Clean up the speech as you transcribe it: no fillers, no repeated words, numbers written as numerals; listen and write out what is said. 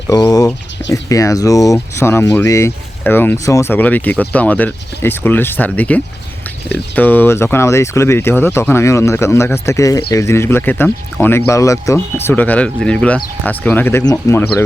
ও পেঁয়াজু, সোনামুড়ি এবং সমোসাগুলো বিক্রি করতো আমাদের স্কুলের চারিদিকে। তো যখন আমাদের স্কুলে বেরোতে হতো তখন আমি ওনার কাছ থেকে এই জিনিসগুলো খেতাম, অনেক ভালো লাগতো ছোটোকালের জিনিসগুলো। আজকে ওনাকে দেখে মনে পড়ে।